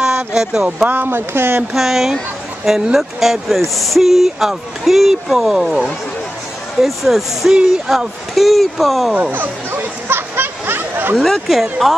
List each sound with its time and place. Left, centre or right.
0.0 s a sound: centre
0.8 s speech: right
1.7 s speech: centre
9.1 s a sound: right
11.1 s speech: centre
11.4 s speech: centre